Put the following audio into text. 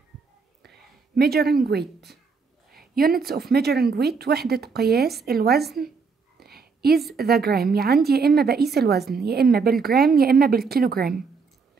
Measuring weight. Units of measuring weight، وحدة قياس الوزن، is the gram. يعني عندي يا إما بقيس الوزن يا إما بالجرام يا إما بالكيلوجرام.